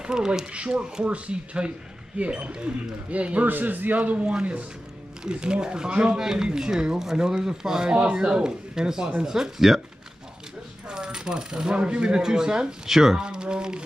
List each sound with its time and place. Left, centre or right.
0.0 s speech: right
0.5 s speech: right
3.4 s a man's voice: right
6.1 s speech: centre
7.9 s speech: right
8.3 s speech: centre
10.9 s coin: centre
12.2 s speech: centre
12.8 s speech: centre
13.2 s speech: right